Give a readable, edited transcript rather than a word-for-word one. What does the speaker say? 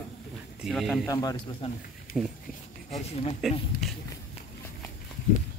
Silakan tambah di sebelah sana. Harus ini, mai, mai.